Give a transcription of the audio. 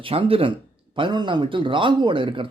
சந்திரன் 11ஆம் வீட்டில் ராகுவோட இருக்கிற.